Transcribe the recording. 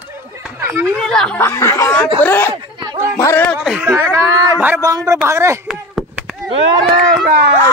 अरे भारे भारे बांग रे भाग रे।